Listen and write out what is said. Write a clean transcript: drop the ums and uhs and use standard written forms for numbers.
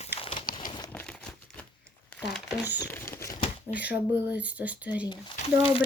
Також ми ж робили 100 сторінок. Добре.